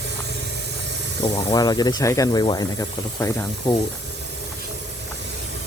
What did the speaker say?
ก็หวังว่าเราจะได้ใช้กันไวๆนะครับกับรถไฟทางคู่